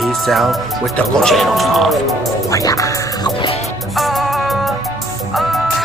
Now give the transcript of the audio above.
Peace out with the cochino sauce.